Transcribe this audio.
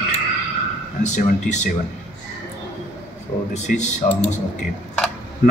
And 77. So this is almost okay.